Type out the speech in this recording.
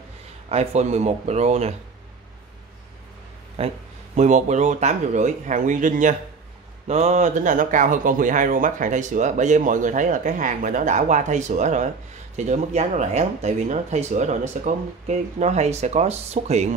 iPhone 11 Pro nè. Đấy, 11 Pro 8,5 triệu, hàng nguyên zin nha. Nó tính là nó cao hơn con 12 Pro Max hàng thay sữa. Bởi vì mọi người thấy là cái hàng mà nó đã qua thay sữa rồi thì cái mức giá nó rẻ lắm, tại vì nó thay sữa rồi nó sẽ có cái, nó hay sẽ có xuất hiện.